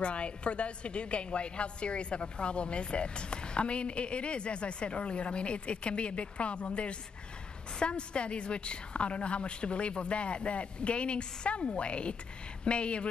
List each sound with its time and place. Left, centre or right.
0.0 s a woman's voice: left